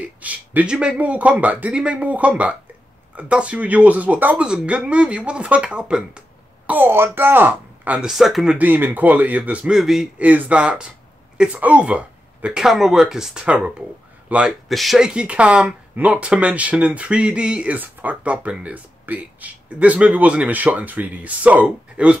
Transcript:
Bitch. Did you make Mortal Kombat? Did he make Mortal Kombat? That's yours as well. That was a good movie. What the fuck happened? God damn. And the second redeeming quality of this movie is that it's over. The camera work is terrible. Like, the shaky cam, not to mention in 3D, is fucked up in this bitch. This movie wasn't even shot in 3D, so it was